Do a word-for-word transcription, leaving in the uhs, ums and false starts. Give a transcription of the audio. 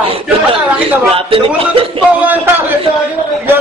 Nakita mo? Natinig. Tumutunog pa, wala.